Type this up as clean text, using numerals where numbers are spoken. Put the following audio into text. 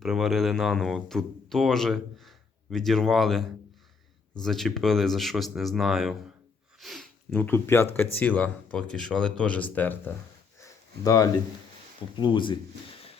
Приварили наново. Тут теж відірвали, зачепили за щось, не знаю. Ну, тут п'ятка ціла поки що, але теж стерта. Далі по плузі.